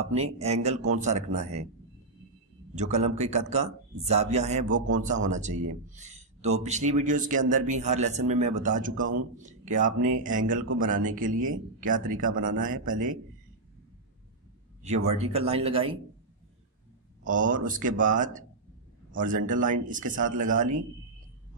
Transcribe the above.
आपने एंगल कौन सा रखना है, जो कलम के कद का जाविया है वो कौन सा होना चाहिए। तो पिछली वीडियोस के अंदर भी हर लेसन में मैं बता चुका हूँ कि आपने एंगल को बनाने के लिए क्या तरीका बनाना है। पहले ये वर्टिकल लाइन लगाई और उसके बाद हॉरिजॉन्टल लाइन इसके साथ लगा ली।